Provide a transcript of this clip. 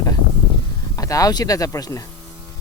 आता औषधाचा प्रश्न.